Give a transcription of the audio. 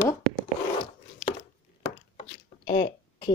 È che